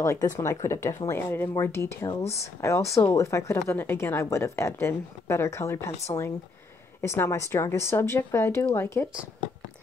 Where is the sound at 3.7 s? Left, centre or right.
Left.